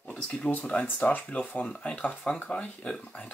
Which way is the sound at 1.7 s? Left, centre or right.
Centre.